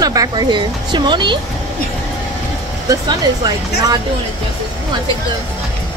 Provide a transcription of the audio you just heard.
Back right here. Shimoni? The sun is like not doing it justice. You want to take the.